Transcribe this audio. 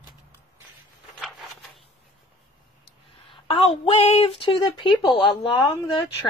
I'll wave to the people along the train.